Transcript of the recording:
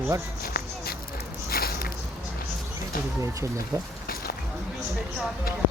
Var. Şöyle bir heykeller var.